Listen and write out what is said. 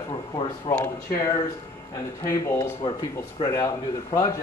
Of course, for all the chairs and the tables where people spread out and do their projects.